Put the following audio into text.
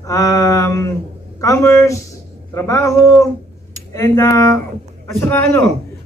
Commerce, trabaho, and at saka ano,